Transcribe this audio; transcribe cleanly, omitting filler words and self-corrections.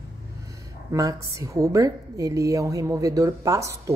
Max Rubber, ele é um removedor pastoso.